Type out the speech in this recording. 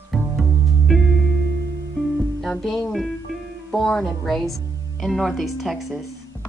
Now, being born and raised in Northeast Texas,